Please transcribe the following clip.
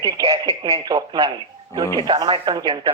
Cassette నేను చూస్తున్నాను, చూసి తన్మయత్వం చెందుతున్నాను.